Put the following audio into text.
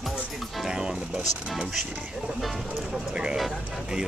Now on the bus to Moshi. It's like a 8